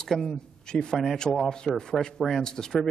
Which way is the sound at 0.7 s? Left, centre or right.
Left.